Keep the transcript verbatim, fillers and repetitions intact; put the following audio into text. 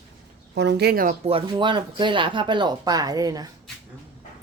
พอน้องเท่งกับว่าปวดหัวนะเคยหลาพาไปหล่อป่าเลยนะ